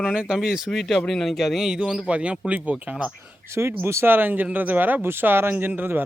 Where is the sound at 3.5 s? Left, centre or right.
Right.